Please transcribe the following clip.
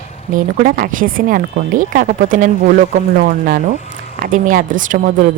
నేను కూడా రాక్షసిని అనుకోండి, కాకపోతే నేను భూలోకంలో ఉన్నాను. అది మీ అదృష్టమో.